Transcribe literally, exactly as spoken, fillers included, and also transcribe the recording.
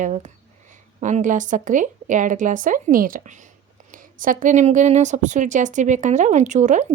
ಒಂದು ಗ್ಲಾಸ್ ಸಕ್ಕರೆ, ಎರಡು ಗ್ಲಾಸ ನೀರು. ಸಕ್ಕರೆ ನಿಮ್ಗೆ ಸ್ವಲ್ಪ ಸ್ವೀಟ್ ಜಾಸ್ತಿ ಬೇಕಂದ್ರೆ ಒಂಚೂರು.